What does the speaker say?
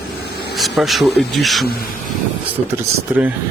Special Edition 133.